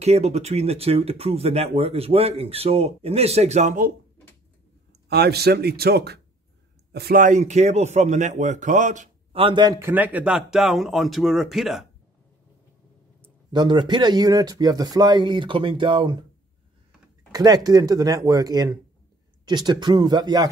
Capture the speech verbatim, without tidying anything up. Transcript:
Cable between the two to prove the network is working. So in this example, I've simply took a flying cable from the network card and then connected that down onto a repeater. And on the repeater unit, we have the flying lead coming down, connected into the network in, just to prove that the